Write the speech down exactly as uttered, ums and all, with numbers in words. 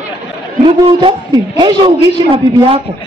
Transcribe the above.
Ndugu Justin, kesho ukiishi na bibi yako.